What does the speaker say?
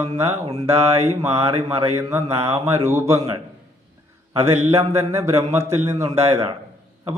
ഉണ്ടായി മാറി മറയുന്ന നാമരൂപങ്ങൾ അതെല്ലാം തന്നെ ബ്രഹ്മത്തിൽ നിന്നുണ്ടായതാണ്. അപ്പോൾ